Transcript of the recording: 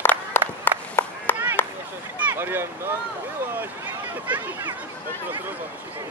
Marianna, byłaś!